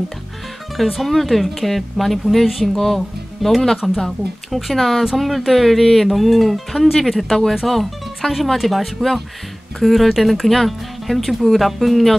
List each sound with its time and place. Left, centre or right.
0.9 s speech: centre
7.6 s music: centre
8.5 s speech: centre